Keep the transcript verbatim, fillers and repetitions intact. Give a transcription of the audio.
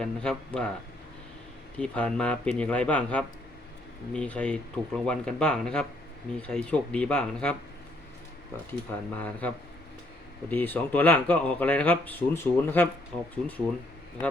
กันนะครับว่าที่ผ่านมาเป็นอย่างไรบ้างครับ มีใครถูกรางวัลกันบ้างนะครับ มีใครโชคดีบ้างนะครับ ก็ที่ผ่านมานะครับพอดี สอง ตัวล่างก็ออกอะไรนะครับ ศูนย์ ศูนย์ นะครับ ออก ศูนย์ ศูนย์ นะครับ